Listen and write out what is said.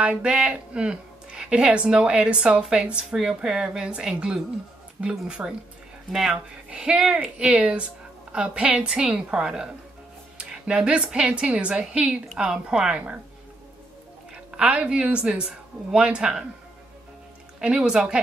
Like that, it has no added sulfates, free of parabens, and gluten-free. Now, here is a Pantene product. Now, this Pantene is a heat primer. I've used this one time, and it was okay.